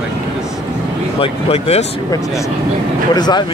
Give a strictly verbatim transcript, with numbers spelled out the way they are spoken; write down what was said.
Like, like this? Yeah. What does that mean?